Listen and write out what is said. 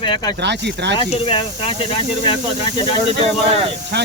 83 83 રૂપિયા, 83 83 રૂપિયા, 183 83.